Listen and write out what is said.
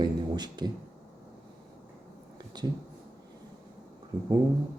있네. 50개. 그치? 그리고